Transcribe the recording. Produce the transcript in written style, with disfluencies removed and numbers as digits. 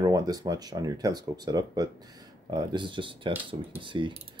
Want this much on your telescope setup, but this is just a test so we can see.